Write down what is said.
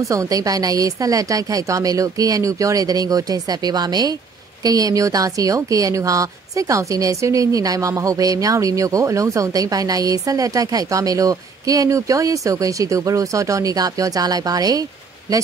စုံသိမ်းပိုက်နိုင်ရေးဆက်လက်တိုက်ခိုက်သွားမယ်လို့ KNU ပြောတဲ့သတင်းကိုတင်ဆက်ပေးပါမယ်။ကရင်အမျိုးသားအစည်းအရုံး KNU ဟာစစ်ကောင်စီနဲ့ဆွေးနွေးညှိနှိုင်းမှာမဟုတ်ဘဲမြဝတီမြို့ကိုအလုံးစုံသိမ်းပိုက်နိုင်ရေးဆက်လက်တိုက်ခိုက်သွားမယ်လို့ KNU ပြောရေးဆိုခွင့်ရှိသူပရိုစောတော်နီကပြောကြားလိုက်ပါတယ်။ လက်